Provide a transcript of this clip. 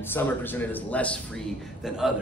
Some are presented as less free than others.